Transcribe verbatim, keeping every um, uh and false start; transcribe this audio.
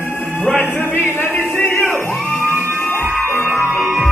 Right to me, let me see you.